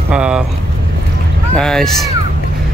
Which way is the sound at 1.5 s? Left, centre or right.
Centre.